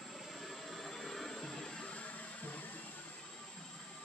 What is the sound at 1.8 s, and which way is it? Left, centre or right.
Music, left.